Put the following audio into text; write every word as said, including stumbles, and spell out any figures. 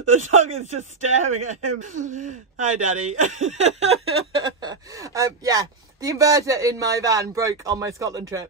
The dog is just staring at him. Hi, Daddy. um, yeah, the inverter in my van broke on my Scotland trip.